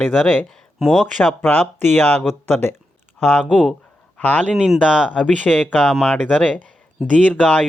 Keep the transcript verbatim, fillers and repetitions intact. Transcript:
ಮಾಡಿದರೆ ಮೋಕ್ಷ ಪ್ರಾಪ್ತಿಯಾಗುತ್ತದೆ ಹಾಗೂ ಹಾಲಿನಿಂದ ಅಭಿಷೇಕ ಮಾಡಿದರೆ ದೀರ್ಘಾಯು.